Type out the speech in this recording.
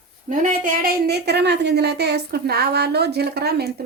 నూనె అయితే ఏడైంది. తిరమాత గింజలు అయితే వేసుకుంటున్నా. ఆవాలు, జీలకర్ర, మెంతులు.